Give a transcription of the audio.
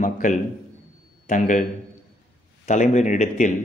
மக்கள் தங்கள் தலைமுறையினரிடத்தில்.